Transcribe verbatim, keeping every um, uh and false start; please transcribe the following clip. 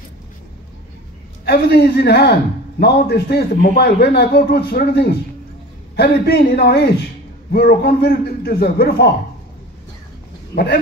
Everything is in hand. Now these days, the mobile, when I go through certain things, had it been in our age, we would have gone very, very far. But